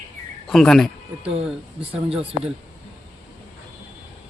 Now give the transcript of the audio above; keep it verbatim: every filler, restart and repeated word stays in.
কোনখানে? এই তো বিশ্রামগঞ্জ হসপিটাল।